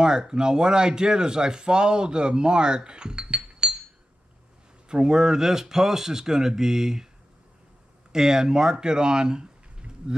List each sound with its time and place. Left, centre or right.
0.0 s speech: centre
4.8 s speech: right
8.1 s speech: centre